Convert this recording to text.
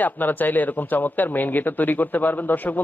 আপনারা চাইলে এরকম চমৎকার মেইন গেটও তৈরি করতে পারবেন দর্শক।